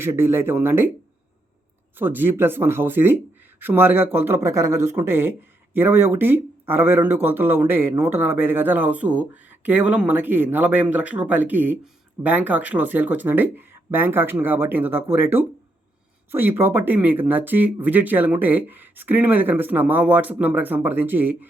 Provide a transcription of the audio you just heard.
Shed ఇల్లు అయితే ఉందండి. So G+1 house ఇది. సుమారుగా కొలతల ప్రకారంగా చూసుకుంటే 21, 62 కొలతల్లో ఉండే 145 గజాల హౌసు కేవలం మనకి 48 లక్షల రూపాయలకి బ్యాంక్ ఆక్షన్లో సేల్కి వచ్చిందండి. బ్యాంక్ ఆక్షన్ కాబట్టి ఇంత తక్కువ రేటు. సో ఈ ప్రాపర్టీ మీకు నచ్చి విజిట్ చేయాలనుకుంటే స్క్రీన్ మీద కనిపిస్తున్న మా వాట్సాప్ నెంబర్కి సంప్రదించి.